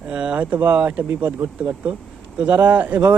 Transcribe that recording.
হয়তো বা একটা বিপদ ঘটতে পারতো। তো যারা এভাবে।